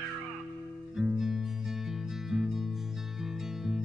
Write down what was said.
(no speech)